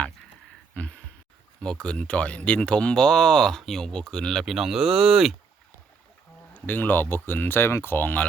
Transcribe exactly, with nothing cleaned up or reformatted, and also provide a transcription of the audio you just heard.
ก อืม บ่ขึ้นจ่อย ดินถมบ่หิวบ่ขึ้นแล้วพี่น้องเอ้ย ดึงหลอกบ่ขึ้นใส่มันของอะไร